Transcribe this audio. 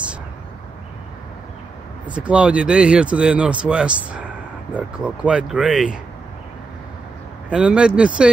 It's a cloudy day here today in Northwest. They're quite gray. And it made me think.